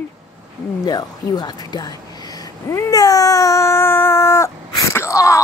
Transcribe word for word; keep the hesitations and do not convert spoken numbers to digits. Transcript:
No, you have to die. No! Oh!